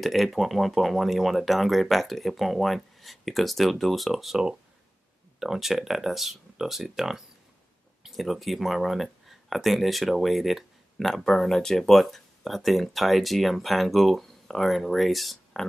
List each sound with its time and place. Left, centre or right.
0.0 s speech: centre